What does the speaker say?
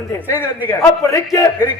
செய்து வந்தீங்க. அப்படி இருக்க.